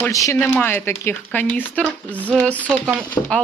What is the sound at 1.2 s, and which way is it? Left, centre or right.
Speech, left.